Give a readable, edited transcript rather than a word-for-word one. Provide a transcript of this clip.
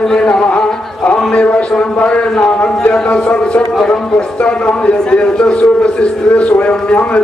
नमः। अहमेव संपारे नामद्यत सत्सत्परं पश्चात्तं यद्यच सुवशिष्टे स्वयं।